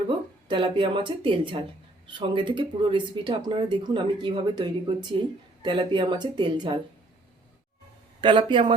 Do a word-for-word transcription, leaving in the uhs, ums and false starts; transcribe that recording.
করব তেলাপিয়া মাছের তেল ঝাল। সঙ্গে থেকে পুরো রেসিপিটা আপনারা দেখুন, আমি কিভাবে তৈরি করছি এই তেলাপিয়া মাছের তেল ঝাল। তেলাপিয়া মাছ।